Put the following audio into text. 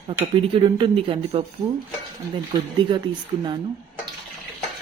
ఒక పిడికిడు ఉంటుంది కందిపప్పు, అందుకని కొద్దిగా తీసుకున్నాను.